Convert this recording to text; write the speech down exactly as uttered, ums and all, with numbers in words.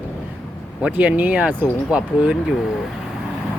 หัวเทียนนี้สูงกว่าพื้นอยู่